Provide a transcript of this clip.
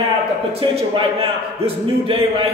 Have the potential right now, this new day right